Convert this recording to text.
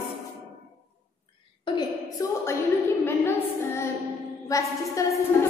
Okay, so you know कि minerals जिस तरह से।